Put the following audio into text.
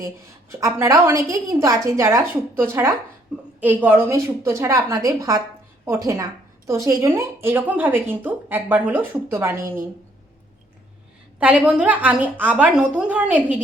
আপনারাও অনেকেই কিন্তু আছেন যারা শুক্তো ছাড়া, এই গরমে শুক্তো ছাড়া আপনাদের ভাত ওঠে না, তো সেই জন্যে এইরকমভাবে কিন্তু একবার হলেও শুক্তো বানিয়ে নিন। তাহলে বন্ধুরা, আমি আবার নতুন ধরনের ভিডিও।